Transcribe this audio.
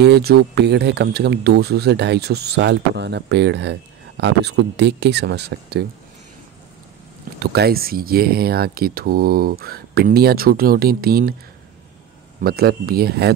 ये जो पेड़ है कम से कम 200 से 250 साल पुराना पेड़ है, आप इसको देख के ही समझ सकते हो। तो गाइस ये है यहाँ की तो पिंडियाँ छोटी छोटी तीन, मतलब ये है।